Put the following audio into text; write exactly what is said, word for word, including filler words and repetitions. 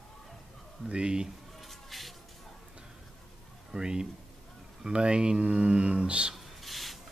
The remains.